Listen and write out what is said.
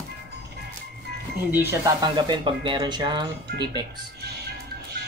Hindi siya tatanggapin pag meron siyang defects.